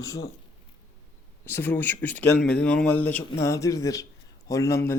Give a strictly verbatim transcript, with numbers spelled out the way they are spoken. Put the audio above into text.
sıfır buçuk üst gelmedi. Normalde çok nadirdir Hollanda.